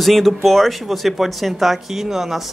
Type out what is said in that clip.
Do Porsche, você pode sentar aqui na